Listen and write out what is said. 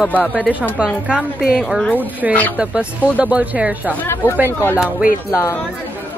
Baba. Pwede siyang pang camping or road trip. Tapos foldable chair siya. Open ko lang. Wait lang.